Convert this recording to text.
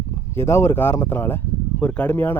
ஏதாவது ஒரு காரணத்தினால ஒரு கடுமையான.